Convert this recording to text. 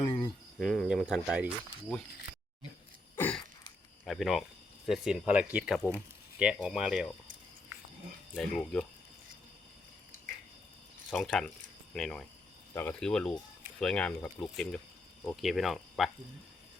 นี่ ยังมันทันตายดี โอ้ย ไปพี่น้องเสร็จสิ้นภารกิจครับผม แกะออกมาแล้ว ได้ลูกอยู่สองชั้นหน่อยๆแต่ก็ถือว่าลูกสวยงามอยู่ครับ ลูกเต็มอยู่ โอเคพี่น้อง ไป